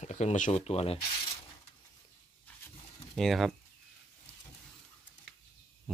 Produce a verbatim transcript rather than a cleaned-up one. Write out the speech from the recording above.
ขึ้นมาโชว์ตัวเลย นี่นะครับ